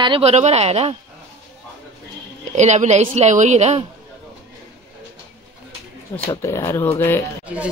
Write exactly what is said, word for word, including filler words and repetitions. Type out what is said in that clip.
बरोबर आया ना? इन अभी नई सिलाई वही है ना। और सब तैयार हो गए।